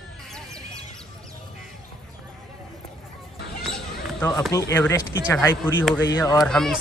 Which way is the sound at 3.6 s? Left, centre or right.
Centre.